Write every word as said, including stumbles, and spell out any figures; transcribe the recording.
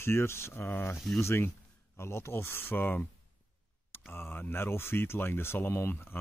Here, uh, using a lot of um, uh, narrow feet like the Salomon.